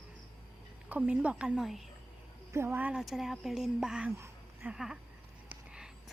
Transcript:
คอมเมนต์บอกกันหน่อย เผื่อว่าเราจะได้เอาไปเล่นบ้างนะคะ